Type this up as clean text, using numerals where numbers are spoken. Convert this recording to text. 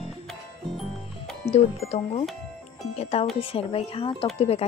Dudh bo tongo. Hinkhe tabuk khe serbaikha toktwi bai.